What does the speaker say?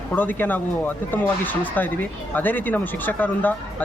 ಕೊಡೋದಕ್ಕೆ ನಾವು ಅತ್ಯುತ್ತಮವಾಗಿ ಶ್ರಮಿಸ್ತಾ ಇದ್ದೀವಿ. ಅದೇ ರೀತಿ ನಮ್ಮ ಶಿಕ್ಷಕ ವೃಂದ.